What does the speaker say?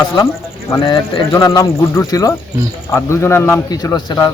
আসলাম, মানে একজনের নাম গুড্ডু ছিল আর দুজনের নাম কি ছিল সেটা।